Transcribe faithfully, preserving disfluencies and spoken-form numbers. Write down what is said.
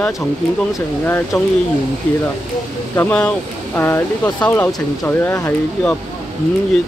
重建工程咧，終於完結啦。咁樣誒呢個收樓程序咧係呢個五月。